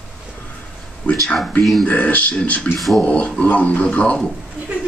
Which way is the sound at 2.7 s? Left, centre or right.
Centre.